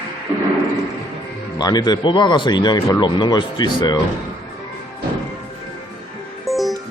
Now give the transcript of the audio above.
많이들 뽑아가서 인형이 별로 없는 걸 수도 있어요.